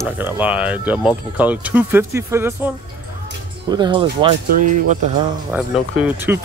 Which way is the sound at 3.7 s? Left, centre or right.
Centre.